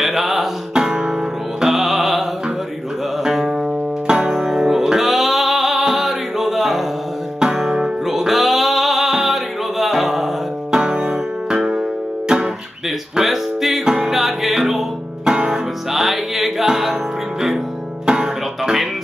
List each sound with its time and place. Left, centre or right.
0.0 s music: centre
3.3 s music: centre
10.8 s music: centre
13.1 s music: centre
15.3 s music: centre
15.9 s music: centre
18.0 s music: centre